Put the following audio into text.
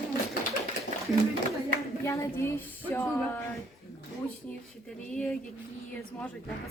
Я надію, що учні, вчителі, які зможуть написати.